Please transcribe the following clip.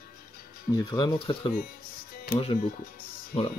Il est vraiment très très beau. Moi j'aime beaucoup. Voilà.